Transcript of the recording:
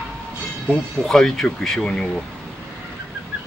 Пуховичок еще у него.